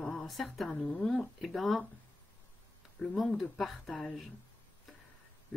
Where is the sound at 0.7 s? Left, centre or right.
Centre.